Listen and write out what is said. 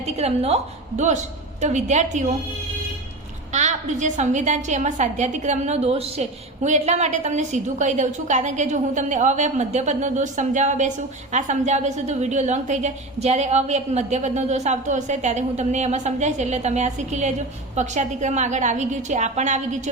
સાધ્યાતિક્રમનો દોષ. તો વિદ્યાર્થીઓ, આ આપણું જે સંવિધાન છે એમાં સાધ્યાતિક્રમનો દોષ છે. હું એટલા માટે તમને સીધું કહી દઉં છું, કારણ કે જો હું તમને અવ્યાપ્ત મધ્યપદનો દોષ સમજાવવા બેસું, આ સમજાવવા બેસું તો વિડીયો લોંગ થઈ જાય. જ્યારે અવ્યાપ્ત મધ્યપદનો દોષ આવતો હશે ત્યારે હું તમને એમાં સમજાવીશ, એટલે તમે આ શીખી લેજો. પક્ષાતિક્રમ આગળ આવી ગયું છે, આ પણ આવી ગયું છે.